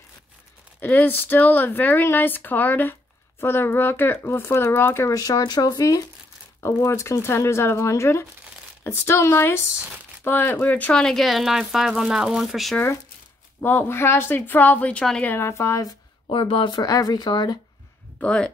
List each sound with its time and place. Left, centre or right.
0.7 s speech: left
5.1 s speech: left
6.6 s speech: left
9.8 s speech: centre
10.2 s speech: left
11.0 s speech: centre
13.6 s speech: left
15.2 s speech: left
16.3 s speech: left
16.8 s speech: left
18.2 s speech: centre